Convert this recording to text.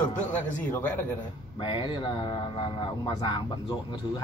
Tưởng tượng ra cái gì nó vẽ được cái đấy. Bé thì là ông bà già cũng bận rộn các thứ.